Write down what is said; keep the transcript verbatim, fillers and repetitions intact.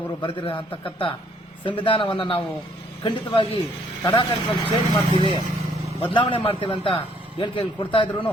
ಅವರು ಬರೆದಿರತಕ್ಕಂಥ ಸಂವಿಧಾನವನ್ನು ನಾವು ಖಂಡಿತವಾಗಿ ಕಡಾಖಂಡಿತವಾಗಿ ಚೇಂಜ್ ಮಾಡ್ತೀವಿ, ಬದಲಾವಣೆ ಮಾಡ್ತೀವಿ ಅಂತ ಹೇಳಿಕೆಗಳು ಕೊಡ್ತಾ ಇದ್ರು.